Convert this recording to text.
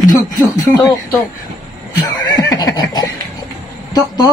Tuk, tuk, tuk. Tuk, tuk. Tuk, tuk.